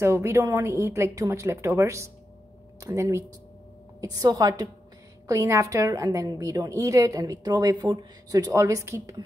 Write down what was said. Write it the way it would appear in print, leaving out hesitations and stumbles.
So we don't want to eat like too much leftovers, and then it's so hard to clean after, and then we don't eat it and we throw away food. So it's always keep.